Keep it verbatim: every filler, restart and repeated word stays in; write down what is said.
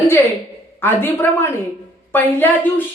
म्हणजे आधीप्रमाणे पहिल्या दिवशी.